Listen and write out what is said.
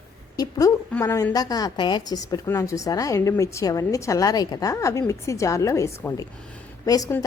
ఇప్పుడు మనం ఇందాక తయారు చేసి పెట్టుకున్నాం చూసారా, ఎండుమిర్చి అవన్నీ చల్లారాయి కదా, అవి మిక్సీ జార్లో వేసుకోండి. వేసుకున్న.